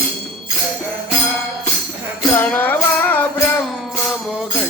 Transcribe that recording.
ప్రణవ బ్రహ్మము.